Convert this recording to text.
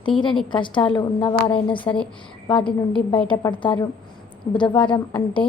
తీరని కష్టాలు ఉన్నవారైనా సరే వాటి నుండి బయటపడతారు. బుధవారం అంటే.